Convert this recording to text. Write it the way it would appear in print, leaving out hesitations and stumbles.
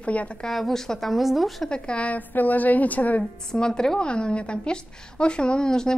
Я такая вышла там из душа, такая в приложении что-то смотрю, оно мне там пишет. В общем, ему нужны